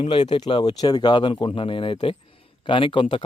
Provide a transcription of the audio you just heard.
అయితే ఇట్లా వచ్చేది కాదనుకుంటున్నాను నేనైతే. కానీ కొంత.